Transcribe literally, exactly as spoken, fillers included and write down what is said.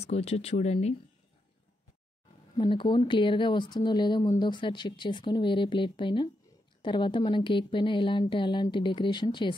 చేసుకోవచ్చు. చూడండి, మన కోన్ క్లియర్గా వస్తుందో లేదో ముందు ఒకసారి చెక్ చేసుకొని వేరే ప్లేట్ పైన, తర్వాత మనం కేక్ పైన ఎలాంటి అలాంటి డెకరేషన్ చేసుకోవచ్చు.